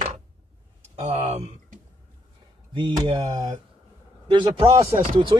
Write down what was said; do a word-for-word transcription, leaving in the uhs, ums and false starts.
Um, the, uh, there's a process to it. So